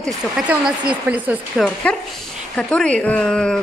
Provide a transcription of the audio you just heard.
И все. Хотя у нас есть пылесос Керхер, который